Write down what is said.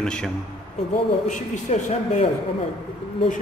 Işığı mı? Valla ışık istersen beyaz ama loş.